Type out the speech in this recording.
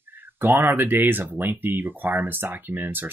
Gone are the days of lengthy requirements documents or